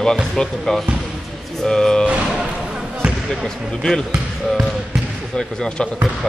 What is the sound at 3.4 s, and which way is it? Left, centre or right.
Speech, centre.